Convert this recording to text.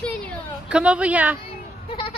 Come over here.